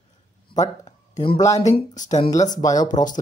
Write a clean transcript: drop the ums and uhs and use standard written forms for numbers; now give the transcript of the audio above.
But implanting stentless bioprosthetic